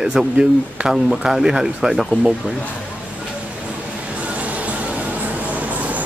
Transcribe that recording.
ស្រុកយើងខាងមកខាងនេះហៅស្វាយដោះក្រមុំហ្នឹង។